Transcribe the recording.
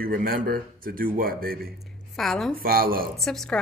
You remember to do what, baby? Follow. Follow. Subscribe.